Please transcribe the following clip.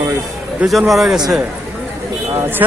দুজন মারা গেছে।